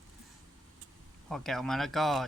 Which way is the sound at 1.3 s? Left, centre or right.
Centre.